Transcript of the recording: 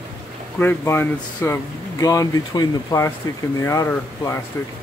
Grapevine that's gone between the plastic and the outer plastic.